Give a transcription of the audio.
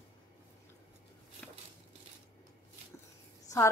सारा।